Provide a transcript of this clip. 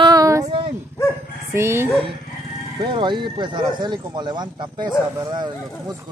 Bien. Sí. Pero ahí pues Araceli como levanta pesas, ¿verdad? Los músculos.